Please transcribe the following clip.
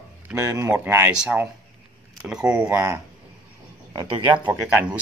lên một ngày sau cho nó khô và tôi ghép vào cái cành vũ.